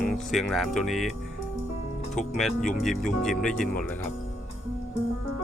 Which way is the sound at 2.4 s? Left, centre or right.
Centre.